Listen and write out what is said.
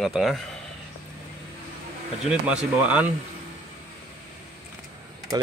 Tengah-tengah. Unit masih bawaan.